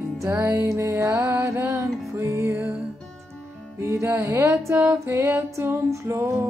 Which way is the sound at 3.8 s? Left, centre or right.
Right.